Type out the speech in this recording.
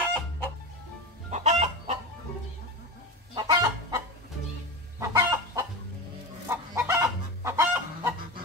(no speech)